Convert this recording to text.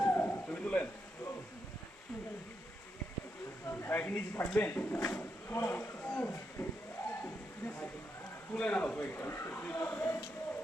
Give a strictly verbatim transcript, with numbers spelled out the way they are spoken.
ছবি তুলেন। কি নিচে থাকবেন? তুলেন আবার কয়েকটা।